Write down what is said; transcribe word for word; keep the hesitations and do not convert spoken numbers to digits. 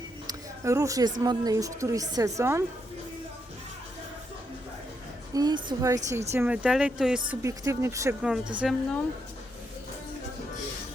Róż jest modny już któryś sezon. I słuchajcie, idziemy dalej. To jest subiektywny przegląd ze mną.